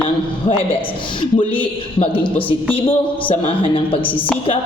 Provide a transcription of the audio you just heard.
Ng Huwebes. Muli, maging positibo, samahan ng pagsisikap.